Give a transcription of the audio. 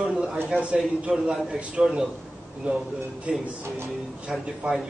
I can say internal and external things can define.